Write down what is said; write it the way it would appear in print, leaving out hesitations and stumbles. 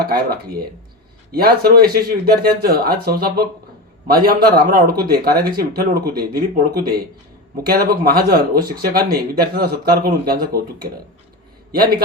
कायम राखली आहे. या सर्व यशस्वी विद्यार्थ्यांचं आज संस्थापक माजी आमदार रामराव वडकुते, कार्याध्यक्ष विठ्ठल वडकुते, दिलीप वडकुते, मुख्याध्यापक महाजन व शिक्षकांनी विद्यार्थ्यांचा सत्कार करून त्यांचं कौतुक केलं. या निकाल.